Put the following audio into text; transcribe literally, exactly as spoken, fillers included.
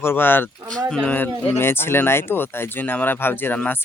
করবার মেয়ে ছেলে নাই তো, তাই জন্য আমরা ভাবছি রান্না।